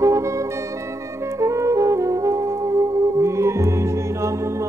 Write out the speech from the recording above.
Vicino a